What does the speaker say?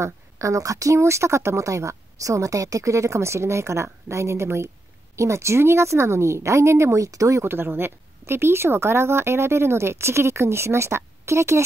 課金をしたかったもたいは。そう、またやってくれるかもしれないから、来年でもいい。今12月なのに、来年でもいいってどういうことだろうね。で、B 賞は柄が選べるので、ちぎりくんにしました。キラキラ。